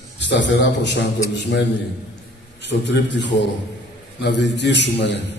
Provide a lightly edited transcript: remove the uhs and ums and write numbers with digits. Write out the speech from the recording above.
Σταθερά προσανατολισμένοι στο τρίπτυχο να διοικήσουμε.